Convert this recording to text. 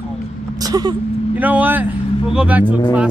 You know what? We'll go back to a class.